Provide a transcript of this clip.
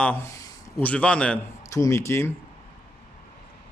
Używane tłumiki.